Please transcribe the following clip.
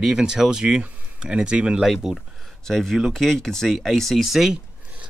It even tells you, and it's even labeled. So if you look here, you can see ACC.